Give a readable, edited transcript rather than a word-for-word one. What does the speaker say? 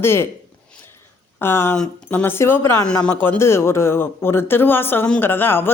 நம்ம சிவபிரான் நமக்கு வந்து ஒரு திருவாசகங்கிறத அவர்.